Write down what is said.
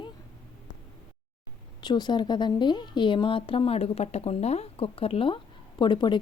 చూసారు కదండి, ఏమాత్రం అడుగు పట్టకుండా కుక్కర్లో పొడి పొడి.